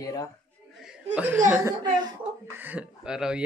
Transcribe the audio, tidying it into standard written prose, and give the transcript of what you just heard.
ये रहा। और ये।